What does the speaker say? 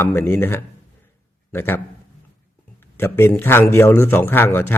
แบบนี้นะฮะ นะครับ จะเป็นข้างเดียวหรือสองข้างก็ช่าง